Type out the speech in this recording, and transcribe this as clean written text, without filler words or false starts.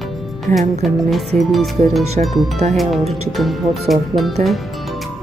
हैम करने से भी इसका रेशा टूटता है और चिकन बहुत सॉफ्ट बनता है।